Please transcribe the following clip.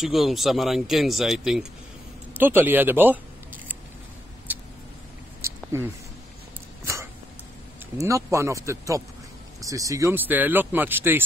Syzygium samarangense, I think. Totally edible. Not one of the top Syzygiums. They're a lot much taste.